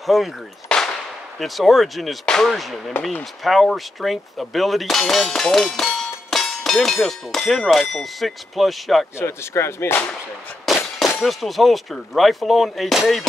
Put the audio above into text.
Hungry. Its origin is Persian and means power, strength, ability, and boldness. 10 pistols, 10 rifles, 6 plus shotguns. So it describes me, is what you're saying. Pistols holstered, rifle on a table.